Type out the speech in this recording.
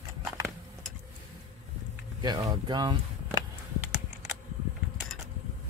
Get our gun.